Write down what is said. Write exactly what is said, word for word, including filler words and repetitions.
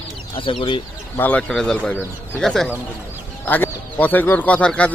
আশা করি ভালো একটা রেজাল্ট পাইবেন, ঠিক আছে? আলহামদুলিল্লাহ। আগে পথেগ্রোর কথার কাজ।